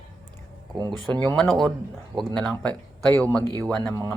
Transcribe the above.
Kung gusto niyo manood, wag na lang kayo mag-iwan ng mga